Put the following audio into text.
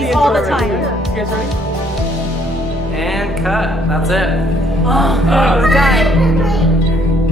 All the time. You guys ready? And cut. That's it. Oh, we're done.